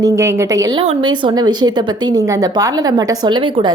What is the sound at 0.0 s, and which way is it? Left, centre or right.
A woman's voice, centre.